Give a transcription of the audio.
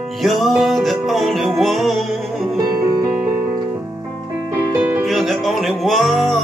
You're the only one. You're the only one.